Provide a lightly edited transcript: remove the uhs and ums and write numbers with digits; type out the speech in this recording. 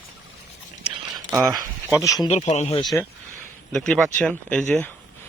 কত সুন্দর ফলন হয়েছে দেখতেই পাচ্ছেন। এই যে।